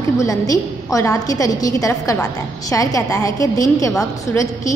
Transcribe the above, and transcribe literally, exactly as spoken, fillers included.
की बुलंदी और रात की तारीकी की तरफ करवाता है। शायर कहता है कि दिन के वक्त सूरज की।